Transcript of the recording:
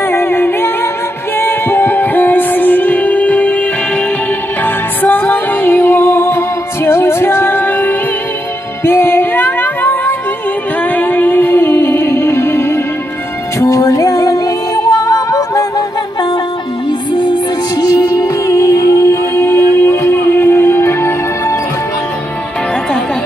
你了也不可惜，所以我求求你，别让我离开你。除了你，我不能感到一丝丝情意。